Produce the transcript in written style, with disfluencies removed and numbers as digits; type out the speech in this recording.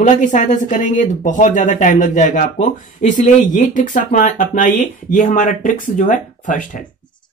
की सहायता से करेंगे तो बहुत ज्यादा टाइम लग जाएगा आपको, इसलिए ये ट्रिक्स अपनाइए। ये हमारा ट्रिक्स जो है फर्स्ट है।